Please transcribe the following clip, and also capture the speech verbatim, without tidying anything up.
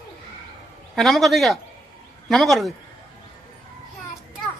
ନମ କରିଦେଇକା, ନମ କରିଦେ।